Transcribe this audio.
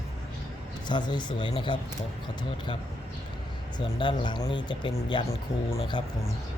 ถ้าสวยๆนะครับขอโทษครับ ส่วนด้านหลังนี่จะเป็นยันครูนะครับผม